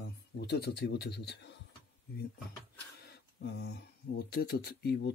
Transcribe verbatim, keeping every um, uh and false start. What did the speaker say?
Вот этот и вот этот. Вот этот и вот.